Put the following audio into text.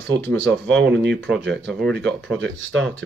I thought to myself, if I want a new project, I've already got a project started.